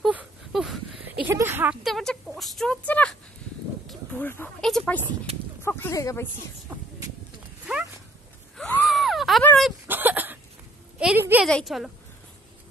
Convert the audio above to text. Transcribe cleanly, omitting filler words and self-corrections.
উফ উফ, এখান দিয়ে হাঁটতে আমার যে কষ্ট হচ্ছে না, কি বলবো। এই যে পাইছি, শক্ত জায়গা পাইছি। হ্যাঁ, আবার ওই এদিক দিয়ে যাই, চলো।